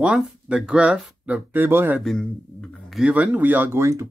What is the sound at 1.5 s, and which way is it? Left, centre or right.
Speech, right.